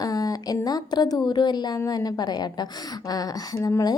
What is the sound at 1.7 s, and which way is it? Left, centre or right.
Speech, left.